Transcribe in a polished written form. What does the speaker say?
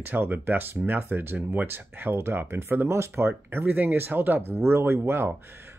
Tell the best methods and what's held up. And for the most part, everything is held up really well.